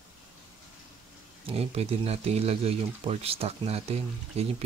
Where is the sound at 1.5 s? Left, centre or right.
Centre.